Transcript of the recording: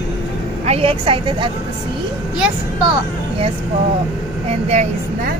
Are you excited, Ate, to see? Yes po. Yes po. And there is Nana.